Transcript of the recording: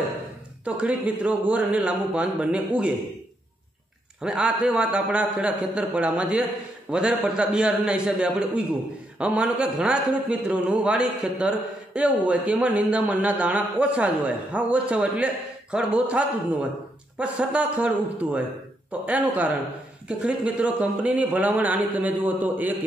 તો ખેડૂત મિત્રો, ગોર અને લાંબુ પાન બંને ઉગે. હવે આ તે વાત આપણા ખેડા ખેતરપડામાં જે વધારે પડતા બિયારણના હિસાબે આપણે ઉગ્યું. હવે માનો કે ઘણા ખેડૂત મિત્રોનું વાડી ખેતર એવું હોય કે એમાં નિંદામણના દાણા ઓછા જ હોય, હા ઓછા હોય એટલે ખડ બહુ થતું જ ન હોય, પણ છતાં ખડ ઉગતું હોય. તો એનું કારણ કે ખેડૂત મિત્રો, કંપનીની ભલામણ આની તમે જુઓ તો એક